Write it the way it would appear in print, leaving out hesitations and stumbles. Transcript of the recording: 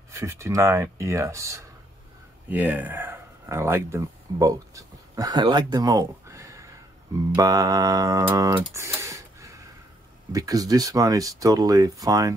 59 ES. Yeah, I like them both. I like them all. But because this one is totally fine.